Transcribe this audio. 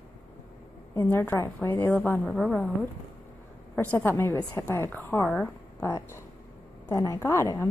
in their driveway. They live on River Road. First I thought maybe it was hit by a car, but then I got him.